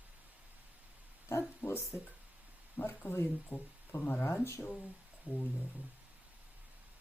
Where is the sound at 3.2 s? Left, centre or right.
Left.